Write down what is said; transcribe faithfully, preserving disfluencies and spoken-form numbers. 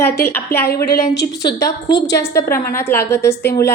घरातील आपल्या आईवडिलांची सुद्धा खूप जास्त प्रमाणात लागत असते मुलांना.